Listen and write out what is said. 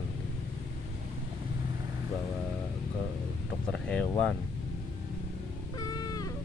Bawa ke dokter hewan.